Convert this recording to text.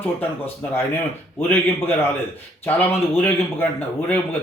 చూడటానికి వస్తున్నారు. ఆయనే ఊరేగింపుగా రాలేదు. చాలామంది ఊరేగింపుగా అంటున్నారు. ఊరేగింపుగా.